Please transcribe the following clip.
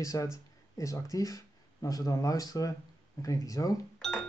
Preset is actief. En als we dan luisteren, dan klinkt hij zo.